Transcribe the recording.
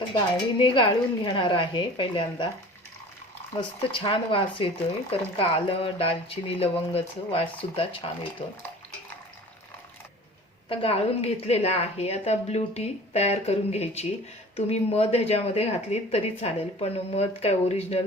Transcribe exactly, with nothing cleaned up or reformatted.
गाळणीने गाळून घेणार आहे पहिल्यांदा. मस्त छान वास येतोय, कारण का आलं, दालचिनी, लवंगाचं वाससुद्धा छान येतो. आता गाळून घेतलेला आहे. आता ब्लू टी तयार करून घ्यायची. तुम्ही मध ह्याच्यामध्ये घातली तरी चालेल, पण मध काय ओरिजिनल.